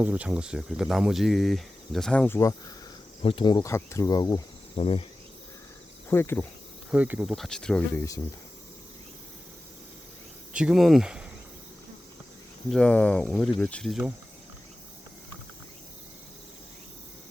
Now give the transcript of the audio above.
사양수를 잠갔어요. 그러니까 나머지 이제 사양수가 벌통으로 각 들어가고, 그다음에 포획기로도 같이 들어가게 되어 있습니다. 지금은 이제 오늘이 며칠이죠?